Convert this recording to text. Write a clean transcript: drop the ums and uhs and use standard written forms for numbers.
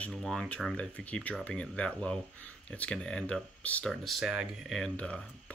Long term that if you keep dropping it that low, it's going to end up starting to sag and